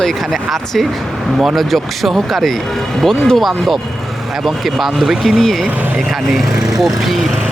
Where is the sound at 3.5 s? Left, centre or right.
Centre.